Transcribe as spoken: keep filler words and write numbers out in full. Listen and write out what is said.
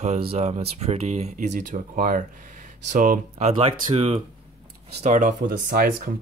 um, it's pretty easy to acquire. So I'd like to start off with a size